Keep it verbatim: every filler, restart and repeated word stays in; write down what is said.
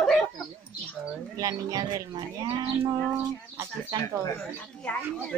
La niña del Mariano. Aquí están todos.